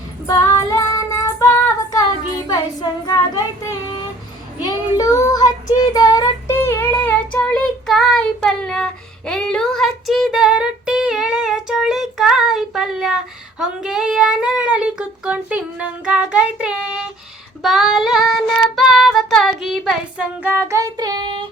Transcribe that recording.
ಬಾಲನ ಭಾವಕ್ಕಾಗಿ ಬಯಸಂಗಾಗೈತೆ. ಎಳ್ಳು ಹಚ್ಚಿದ ರೊಟ್ಟಿ ಎಳೆಯ ಚೌಳಿಕಾಯಿ ಪಲ್ಯ, ಎಳ್ಳು ಹಚ್ಚಿದ ರೊಟ್ಟಿ ಎಳೆಯ ಚೌಳಿಕಾಯಿ ಪಲ್ಯ, ಹೊಂಗೆಯ ನೆರಳಲ್ಲಿ ಕುತ್ಕೊಂಡು ತಿನ್ನಂಗಾಗೈತ್ರೆ. ಬಾಲನ ಭಾವಕ್ಕಾಗಿ ಬಯಸಂಗಾಗೈತ್ರೆ.